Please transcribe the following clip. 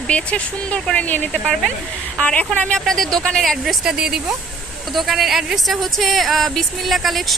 বেছে সুন্দর করে নিয়ে নিতে পারবেন। আর এখন আমি আপনাদের দোকানের অ্যাড্রেসটা দিয়ে দিব। দোকানের অ্যাড্রেসটা হচ্ছে বিসমিল্লাহ কালেকশন।